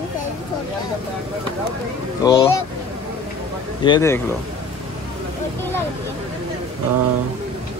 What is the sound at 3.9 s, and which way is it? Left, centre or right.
Speech, centre.